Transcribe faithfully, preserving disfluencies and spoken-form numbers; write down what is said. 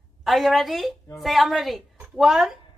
Are you ready? Say I'm ready. One.